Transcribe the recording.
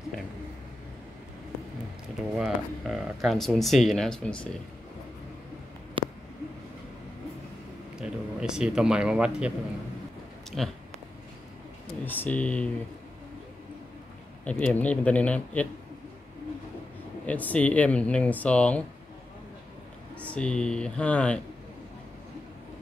จะดูว่าอาการ 04 นะ 04 จะดู IC ตัวใหม่มาวัดเทียบกันนะ อ่ะ IC IPM นี่เป็นตัวนี้นะ SCM 1245